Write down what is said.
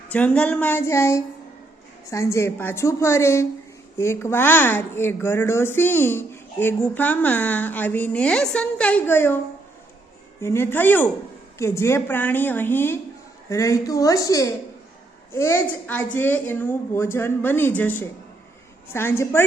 જંગલમાં જાય, સાંજે પાછું ફરે. એકવાર એ ઘરડો સિંહ એ ગુફામાં આવીને સંતાઈ ગયો. એને થયું કે જે પ્રાણી અહીં રહેતું હશે એ જ આજે એનું ભોજન બની જશે. સાંજ પડી.